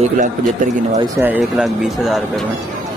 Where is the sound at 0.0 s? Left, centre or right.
Right.